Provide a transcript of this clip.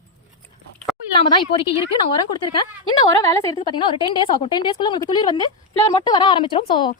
இல்லாம தான் இப்போதைக்கு இருக்கு. நான் உரம் கொடுத்துருக்கேன். இந்த உரம் வேலை செய்யறதுக்கு பார்த்தீங்கன்னா ஒரு 10 டேஸ் ஆகும். 10 டேஸ்க்குள்ள உங்களுக்கு துளிர் வந்து ஃப்ளவர் மட்டும் வர ஆரம்பிச்சிடும். ஸோ